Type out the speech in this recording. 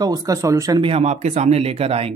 उसका सॉल्यूशन भी हम आपके सामने लेकर आएंगे।